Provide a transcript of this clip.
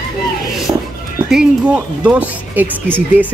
Tengo dos exquisiteces.